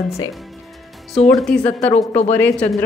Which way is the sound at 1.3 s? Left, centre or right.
Centre.